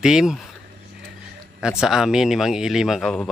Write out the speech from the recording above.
Team at sa amin ni Mang Ili, mga kababayan.